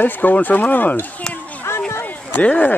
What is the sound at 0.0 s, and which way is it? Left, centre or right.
Speech, left.